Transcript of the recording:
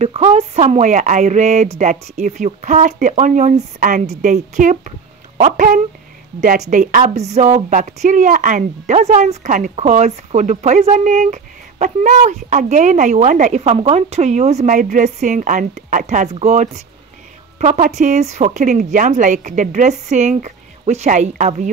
Because somewhere I read that if you cut the onions and they keep open, that they absorb bacteria and those ones can cause food poisoning. But now again, I wonder if I'm going to use my dressing and it has got properties for killing germs, like the dressing which I have.